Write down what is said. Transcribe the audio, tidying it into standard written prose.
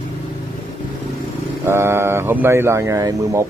Hôm nay là ngày 11.